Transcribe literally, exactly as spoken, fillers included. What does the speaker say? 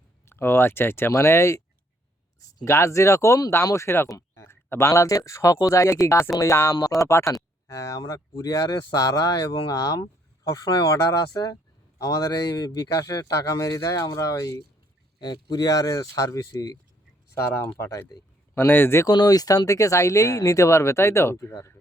ও আচ্ছা আচ্ছা, মানে গাছ যেরকম দামও সেরকম। হ্যাঁ। বাংলাদেশের সকল জায়গায় কি গাছ এবং এই আম আপনারা পাঠান? হ্যাঁ, আমরা কুরিয়ারে চারা এবং আম সবসময় অর্ডার আছে আমাদের। এই বিকাশে টাকা মেরে দেয়, আমরা ওই কুরিয়ারে সার্ভিসই চারা আম পাঠাই দিই। মানে যে কোনো স্থান থেকে চাইলেই হ্যাঁ। নিতে পারবে, তাই তো? নিতে পারবে।